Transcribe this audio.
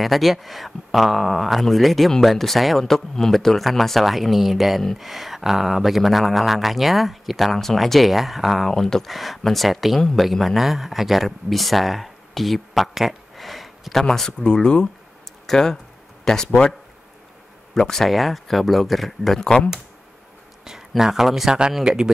Ternyata dia alhamdulillah dia membantu saya untuk membetulkan masalah ini. Dan bagaimana langkah-langkahnya, kita langsung aja ya untuk men-setting bagaimana agar bisa dipakai. Kita masuk dulu ke dashboard blog saya, ke blogger.com. Nah, kalau misalkan nggak